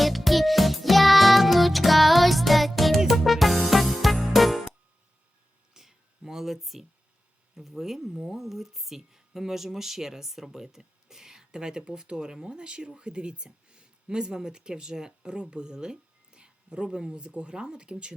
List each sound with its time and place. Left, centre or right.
0.0 s music: centre
5.7 s a sound: centre
7.5 s speech: centre; by 18.1 s right